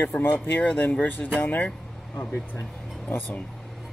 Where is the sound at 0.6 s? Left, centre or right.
Left.